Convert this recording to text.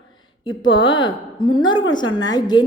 இப்போ முன்னோர்கள் சொன்ன.